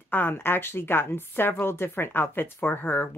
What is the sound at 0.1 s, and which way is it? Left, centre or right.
A woman's voice, left.